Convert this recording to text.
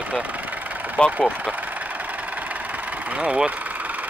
Это упаковка. Ну вот.